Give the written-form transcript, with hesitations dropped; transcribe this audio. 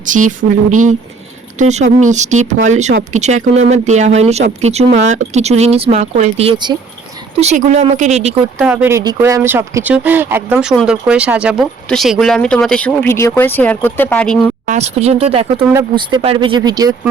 ফুলুরি, তো সব মিষ্টি ফল সব কিছু এখনও আমার দেওয়া হয়নি। সব কিছু মা, কিছু জিনিস মা করে দিয়েছে, তো সেগুলো আমাকে রেডি করতে হবে। রেডি করে আমি সব কিছু একদম সুন্দর করে সাজাবো। তো সেগুলো আমি তোমাদের সঙ্গে ভিডিও করে শেয়ার করতে পারিনি। আজ পর্যন্ত দেখো, তোমরা বুঝতে পারবে যে ভিডিও।